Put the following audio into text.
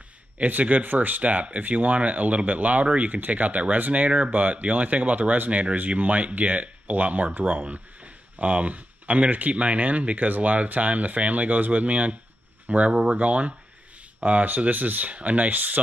It's a good first step. If you want it a little bit louder, you can take out that resonator, but the only thing about the resonator is you might get a lot more drone. I'm going to keep mine in because a lot of the time the family goes with me on wherever we're going. So this is a nice